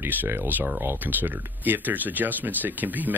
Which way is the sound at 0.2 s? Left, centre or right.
Right.